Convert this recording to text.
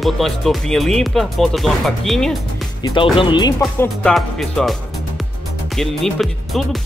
Botou uma estopinha limpa, ponta de uma faquinha. E tá usando limpa contato, pessoal. Ele limpa de tudo.